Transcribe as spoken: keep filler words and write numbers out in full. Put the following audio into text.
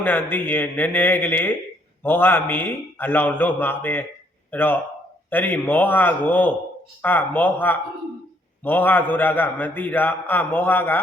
နာသိရင်နည်းနည်းကလေးမောဟမီအလောင်လွတ်မှာပဲ။အဲ့တော့အဲ့ဒီမောဟကိုအမောဟမောဟဆိုတာကမသိတာအမောဟက။